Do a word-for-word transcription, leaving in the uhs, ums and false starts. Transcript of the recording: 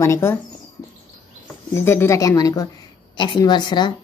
भनेको दुईवटा दुईवटा ट्यान भनेको एक्स इन्भर्स र।